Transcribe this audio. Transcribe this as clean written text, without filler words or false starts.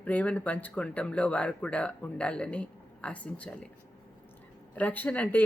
ప్రేమను పంచుకోవటంలో వారు కూడా ఉండాలని ఆశించాలి. రక్షణ అంటే.